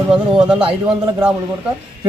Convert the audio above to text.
300, 500 గ్రాములు కూడా.